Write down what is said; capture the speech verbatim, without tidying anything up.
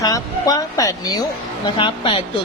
ครับ กว้าง แปด นิ้วนะครับ